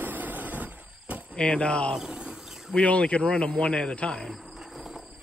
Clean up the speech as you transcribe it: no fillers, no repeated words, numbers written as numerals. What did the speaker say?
And we only could run them one at a time.